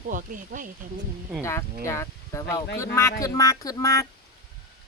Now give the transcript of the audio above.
บอกเลขไว้แท้มื้อนี้ จากแต่เว้าขึ้นมาก ขึ้นมาก ขึ้นมาก